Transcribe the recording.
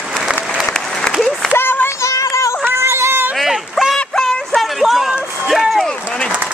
He's selling out Ohio to frackers and Wall Street. Get a job, honey.